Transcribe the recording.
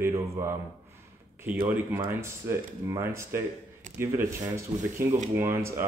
Bit of chaotic mind state. Give it a chance. With the King of Wands,